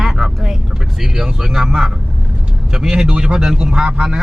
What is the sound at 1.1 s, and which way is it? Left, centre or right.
Speech, centre.